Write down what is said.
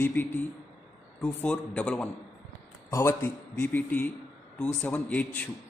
BPT 2411. Bhavati BPT 2782.